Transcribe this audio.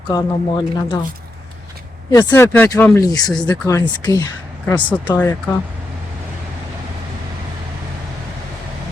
Аномальна, да. І це опять вам ліс ось диканський. Красота яка.